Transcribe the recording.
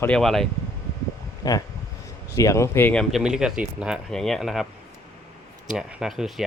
เขาเรียกว่าอะไร อ่ะ เสียงเพลงอะมันจะมีลิขสิทธิ์นะฮะอย่างเงี้ยนะครับ เนี่ยนะคือเสียง